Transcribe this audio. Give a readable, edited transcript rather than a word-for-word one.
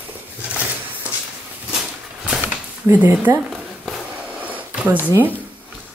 Vedete? Così.